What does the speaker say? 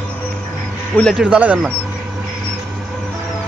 ওই লাইটটা জ্বালা দেন না।